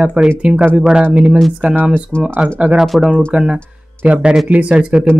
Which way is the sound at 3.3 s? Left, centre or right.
Centre.